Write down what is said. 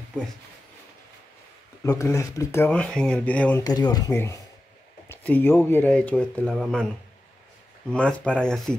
Pues lo que les explicaba en el video anterior, miren, si yo hubiera hecho este lavamano más para allá,